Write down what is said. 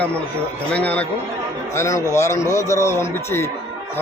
మన తెలంగాణకు ఆయన ఒక వారం రోజుల తర్వాత పంపించి.